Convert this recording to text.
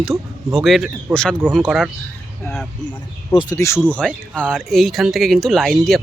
কিন্তু ভোগের প্রসাদ গ্রহণ করার মানে প্রস্তুতি শুরু হয়। আর এইখান থেকে কিন্তু লাইন দিয়ে।